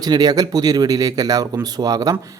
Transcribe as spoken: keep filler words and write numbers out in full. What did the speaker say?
ഇടിയാക്കൽ പുതിയൊരു വീഡിയോയിലേക്ക് എല്ലാവർക്കും സ്വാഗതം.